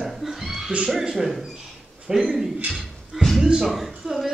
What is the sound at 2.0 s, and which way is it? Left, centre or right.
Speech, centre.